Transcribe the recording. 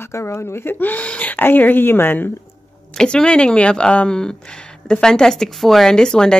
Walk around with. I hear He-Man. It's reminding me of the Fantastic Four and this one that